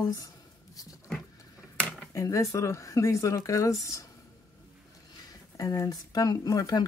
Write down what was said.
And these little ghosts. And then more pumpkins.